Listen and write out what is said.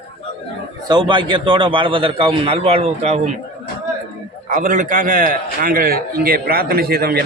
சௌபாக்கியத்தோடு வாழ்வதற்காகவும் நல்வாழ்வுக்காகவும் அவர்களுக்காக நாங்கள் இங்கே பிரார்த்தனை செய்தோம்.